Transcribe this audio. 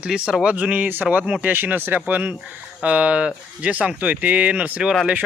सर्वात जुनी, सर्वात मोठी अशी नर्सरी आपण जे सांगतोय ते नर्सरीवर आल्याशिवाय.